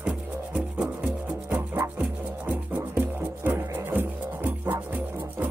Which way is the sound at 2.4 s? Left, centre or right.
Right.